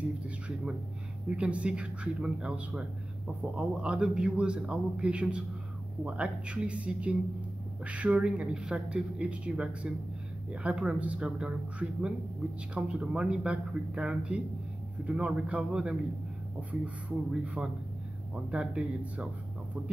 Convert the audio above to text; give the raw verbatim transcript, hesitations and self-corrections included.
This treatment. You can seek treatment elsewhere. But for our other viewers and our patients who are actually seeking assuring and effective H G vaccine, a hyperemesis gravidarum treatment, which comes with a money-back guarantee. If you do not recover, then we offer you full refund on that day itself. Now for